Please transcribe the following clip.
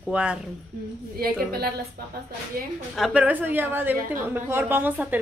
Licuar. Y hay que pelar las papas también. Ah, pero eso ya va de último. Mejor vamos a